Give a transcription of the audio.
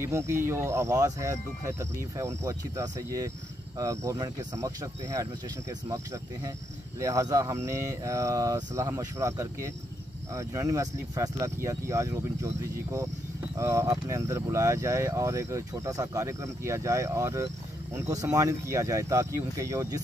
गरीबों की जो आवाज़ है, दुख है, तकलीफ़ है, उनको अच्छी तरह से ये गवर्नमेंट के समक्ष रखते हैं, एडमिनिस्ट्रेशन के समक्ष रखते हैं। लिहाजा हमने सलाह मशवरा करके यूनानिमसली फैसला किया कि आज रोबिन चौधरी जी को अपने अंदर बुलाया जाए और एक छोटा सा कार्यक्रम किया जाए और उनको सम्मानित किया जाए, ताकि उनके जो जिस।